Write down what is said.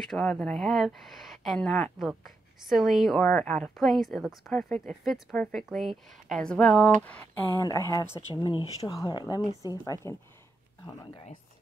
Stroller that I have and not look silly or out of place. It looks perfect. It fits perfectly as well. And I have such a mini stroller. Let me see if I can, hold on guys.